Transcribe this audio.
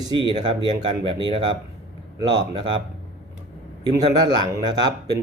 ซี่นะครับ เรียงกันแบบนี้นะครับ รอบนะครับ พิมพ์ทางด้านหลังนะครับเป็น